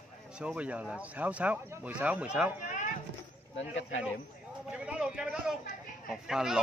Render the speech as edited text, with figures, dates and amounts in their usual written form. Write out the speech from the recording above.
Số bây giờ là 6-6, 16-16. Đánh cách 2 điểm. Một pha lỗi.